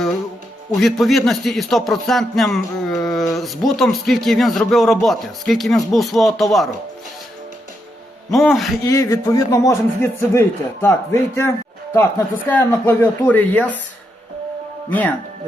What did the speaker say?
У відповідності із 100% збутом, скільки він зробив роботи, скільки він збув свого товару. Ну і відповідно можемо звідси вийти. Так, вийти. Так, натискаємо на клавіатурі Yes. Ні.